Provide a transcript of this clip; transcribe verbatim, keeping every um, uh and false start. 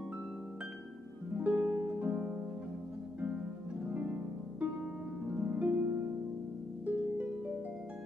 (no speech)